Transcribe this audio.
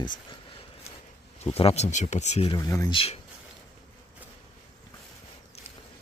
Тут рапсом все подсеяли у меня нынче.